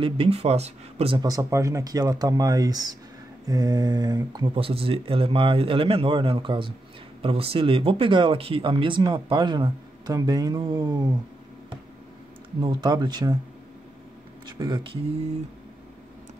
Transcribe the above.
Ler bem fácil. Por exemplo, essa página aqui, ela tá mais, como eu posso dizer, ela é menor, né, no caso, para você ler. Vou pegar ela aqui, a mesma página, também no tablet, né? Deixa eu pegar aqui.